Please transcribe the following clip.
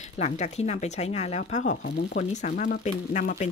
หลังจากที่นำไปใช้งานแล้วผ้าห่อของมงคลนี้สามารถนำมาเป็น